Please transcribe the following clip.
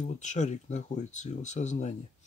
Вот шарик находится, его сознание.